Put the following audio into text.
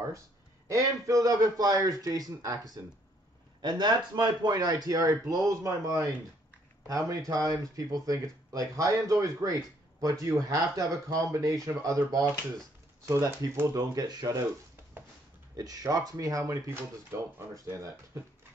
And Philadelphia Flyers, Jason Akeson. And that's my point, ITR. It blows my mind how many times people think it's like high-end's always great, but do you have to have a combination of other boxes so that people don't get shut out? It shocks me how many people just don't understand that.